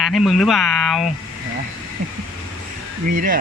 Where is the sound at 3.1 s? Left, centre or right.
Right.